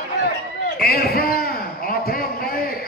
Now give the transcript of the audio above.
Irfan, Otong baik.